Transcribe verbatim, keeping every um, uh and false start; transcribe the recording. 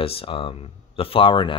Um, the flower